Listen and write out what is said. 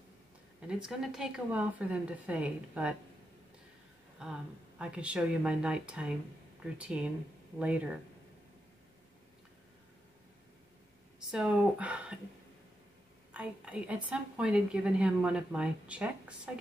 And it's going to take a while for them to fade, but I can show you my nighttime routine later. So I at some point had given him one of my checks, I